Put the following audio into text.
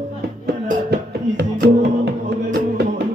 Manatap di Sibolga.